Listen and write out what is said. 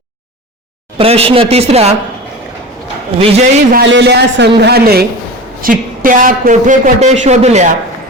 प्रश्न तिसरा, विजयी झालेल्या संघाने चिठ्ठ्या कोठे कोठे शोधल्या?